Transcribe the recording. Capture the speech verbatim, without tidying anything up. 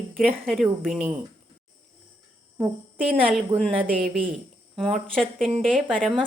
വിഗ്രഹരൂപിണി. മുക്തി നൽകുന്ന ദേവി, മോക്ഷത്തിന്റെ പരമ.